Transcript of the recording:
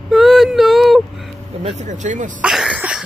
Oh no. The Mexican Sheamus.